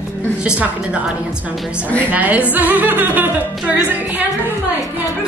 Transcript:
Just talking to the audience members, sorry guys. Sorry, hand her the mic, hand her